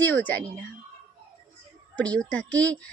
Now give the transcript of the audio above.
জানি না। প্রিয়তাকে।